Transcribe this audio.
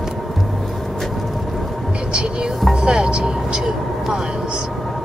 Continue 32 miles.